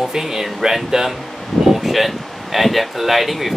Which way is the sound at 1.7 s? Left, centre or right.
Centre.